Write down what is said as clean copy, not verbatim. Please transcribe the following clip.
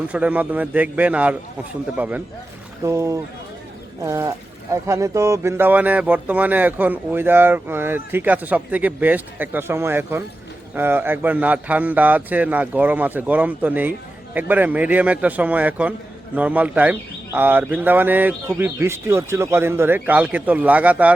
শটের মাধ্যমে দেখবেন আর শুনতে পাবেন। তো এখানে তো বৃন্দাবনে বর্তমানে এখন ওয়েদার ঠিক আছে, সব থেকে বেস্ট একটা সময় এখন। একবার না ঠান্ডা আছে না গরম আছে, গরম তো নেই, একবারে মিডিয়াম একটা সময় এখন, নর্মাল টাইম। আর বৃন্দাবনে খুবই বৃষ্টি হচ্ছিল কদিন ধরে, কালকে তো লাগাতার।